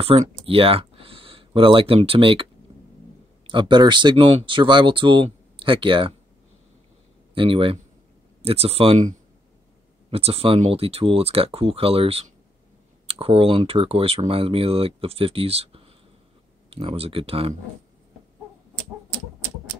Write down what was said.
Different? Yeah. Would I like them to make a better signal survival tool? Heck yeah. Anyway, it's a fun multi-tool. It's got cool colors. Coral and turquoise reminds me of like the 50s. That was a good time.